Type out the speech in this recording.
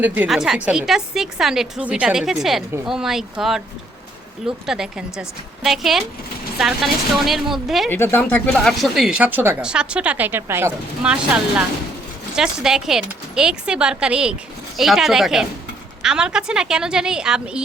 দিয়ে দিলাম। 600। আচ্ছা, এটা 600 রুবিটা। 600 দিয়ে দেখেছেন? দিলাম, ও মাই গড, লুকটা দেখেন, জাস্ট দেখেন জারকান স্টোনের মধ্যে। এটার দাম থাকবে 800, 700 টাকা। 700 টাকা এটার প্রাইস। 700। মাশাআল্লাহ, জাস্ট দেখেন, এক সে বার্কার এক। এইটা 700 টাকা। দেখেন, আমার কাছে না কেন জানি।